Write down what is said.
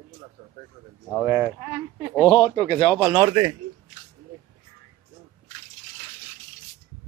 A ver. Otro que se va para el norte.